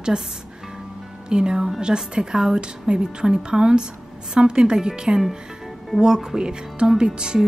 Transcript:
Just, you know, I just take out maybe 20 pounds, something that you can work with. Don't be too